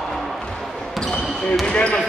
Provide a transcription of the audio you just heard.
Sì, Miguel.